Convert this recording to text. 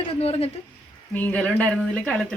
എന്ന് പറഞ്ഞിട്ട് മീൻകലം ഉണ്ടായിരുന്നതിൽ കലത്തിൽ.